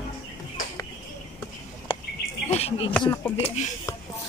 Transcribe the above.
Ay, gigil na ko di.